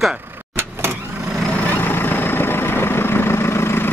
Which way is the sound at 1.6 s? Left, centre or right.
Left.